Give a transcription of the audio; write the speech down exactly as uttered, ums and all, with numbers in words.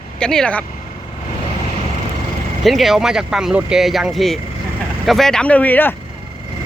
กันนี่แหละครับ เห็นแกออกมาจากปั๊มรถแกยังที่ กาแฟดำเด้อพี่เด้อ